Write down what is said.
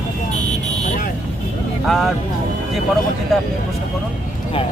আর যে পরবর্তীতে আপনি প্রশ্ন করুন। হ্যাঁ।